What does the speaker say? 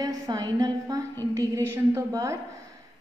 Sin alpha integration توں باہر۔